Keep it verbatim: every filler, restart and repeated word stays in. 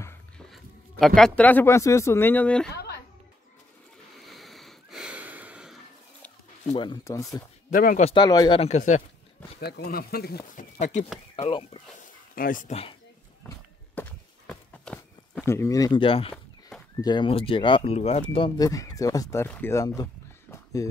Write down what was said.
Acá atrás se pueden subir sus niños, miren. Bueno, entonces, deben costarlo ahí, aunque sea. Con una mano. Aquí al hombro. Ahí está. Y miren, ya, ya hemos llegado al lugar donde se va a estar quedando.